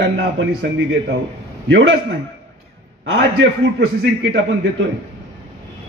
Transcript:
त्यांना आपण ही संधी देत आहोत. एवढंच नाही, आज जे food processing kit आपण देतोय.